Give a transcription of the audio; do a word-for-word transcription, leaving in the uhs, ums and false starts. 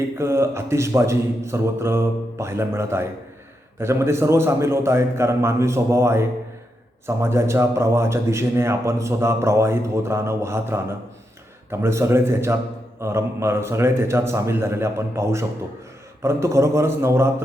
एक आतिषबाजी सर्वत्र पाहायला मिळत आहे. त्याच्यामध्ये सर्व सामील होत आहेत, कारण मानवी स्वभाव आहे समाजाच्या प्रवाहाच्या दिशेने आपण स्वतः प्रवाहित होत राहणं, वाहत राहणं. त्यामुळे सगळेच ह्याच्यात रम सगळेच ह्याच्यात सामील झालेले आपण पाहू शकतो. परंतु खरोखरच नवरात्र.